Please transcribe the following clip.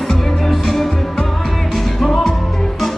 สวยเจ้าชู้จะตายคงได้ฟัง